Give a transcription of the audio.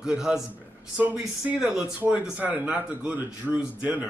Good husband. So we see that LaToya decided not to go to Drew's dinner.